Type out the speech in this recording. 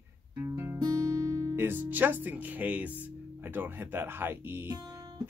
is just in case I don't hit that high E.